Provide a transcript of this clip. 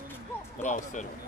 Bravo, serv.